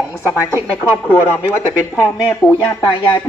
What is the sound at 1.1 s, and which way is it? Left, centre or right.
Speech, left.